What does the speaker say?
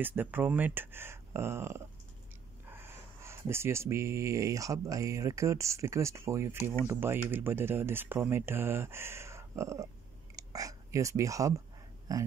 Is the Promate this USB hub. I request for you, if you want to buy, you will buy this Promate USB hub. And